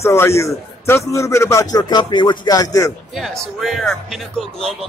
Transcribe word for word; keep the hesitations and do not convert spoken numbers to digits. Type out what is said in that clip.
So are you. Tell us a little bit about your company and what you guys do. Yeah, so we are Pinnacle Global.